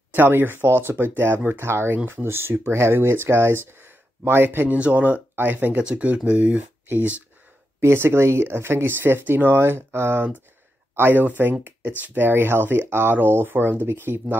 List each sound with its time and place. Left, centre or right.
0.1 s speech: right
4.7 s speech: right
5.9 s speech: centre
7.8 s speech: right